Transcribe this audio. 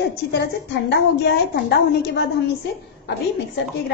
अच्छी तरह से ठंडा हो गया है। ठंडा होने के बाद हम इसे अभी मिक्सर के